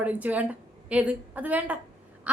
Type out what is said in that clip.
എനിക്ക് വേണ്ട. ഏത് അത് വേണ്ട.